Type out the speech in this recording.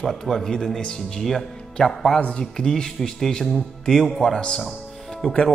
A tua vida nesse dia, que a paz de Cristo esteja no teu coração. Eu quero